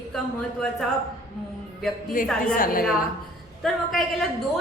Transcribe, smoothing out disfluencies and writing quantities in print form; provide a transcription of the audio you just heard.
इतका महत्वाचा व्यक्ती चालला व्यक्ती चालला गेला. गेला. तर मग काय केलं, दोन.